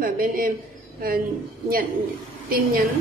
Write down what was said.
Và bên em nhận tin nhắn.